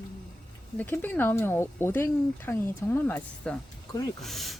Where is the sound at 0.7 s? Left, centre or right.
Centre.